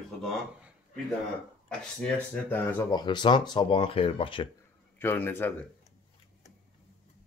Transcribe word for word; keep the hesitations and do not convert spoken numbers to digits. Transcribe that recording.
Yuxudan bir dənə əsniyə-əsniyə dənizə baxırsan, sabahın xeyir Bakı. Gör necədir.